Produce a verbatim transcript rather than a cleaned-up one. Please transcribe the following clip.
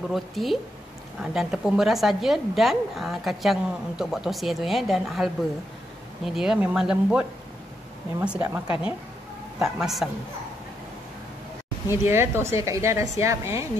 Roti dan tepung beras saja dan kacang untuk buat tosai tu ya, dan halba. Ni dia memang lembut, memang sedap makan ya. Tak masam. Ni dia tosai Kak Ida dah siap eh. Ni.